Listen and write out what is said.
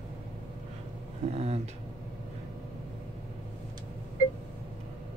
And.